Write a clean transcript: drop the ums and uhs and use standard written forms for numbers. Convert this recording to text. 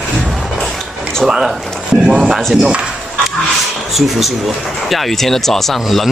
吃完了，光盘行动，舒服舒服。下雨天的早上，冷。